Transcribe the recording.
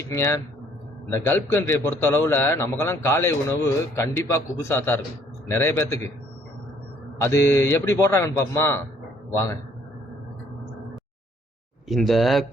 இந்த கல்ஃப் கண்ட்ரியை பொறுத்த அளவில் நமக்கெல்லாம் காலை உணவு கண்டிப்பாக குபுசா தான் இருக்கும் நிறைய பேர்த்துக்கு. அது எப்படி போடுறாங்கன்னு பார்ப்போமா வாங்க. இந்த.